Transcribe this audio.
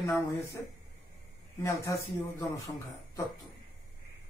নাম হয়েছে ম্যালথাসীয় জনসংখ্যা তত্ত্ব।